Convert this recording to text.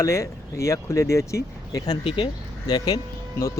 ইয়া খুলে দিয়েছি, এখান থেকে দেখেন নতুন।